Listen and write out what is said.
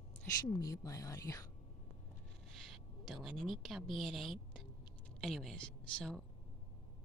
I should mute my audio. Don't want any copyright. Anyways, so.